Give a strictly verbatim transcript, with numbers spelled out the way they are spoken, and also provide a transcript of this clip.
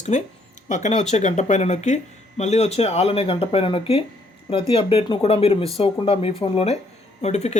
పక్కనే వచ్చే గంట పైన నొక్కి, మళ్ళీ వచ్చే ఆల్ అనే గంట పైన నొక్కి ప్రతి అప్డేట్ను కూడా మీరు మిస్ అవ్వకుండా మీ ఫోన్లోనే నోటిఫికేషన్.